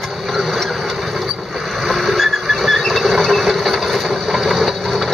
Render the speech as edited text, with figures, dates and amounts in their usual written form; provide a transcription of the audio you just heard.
(no speech)